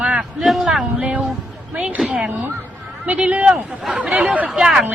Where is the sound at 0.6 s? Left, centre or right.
Centre.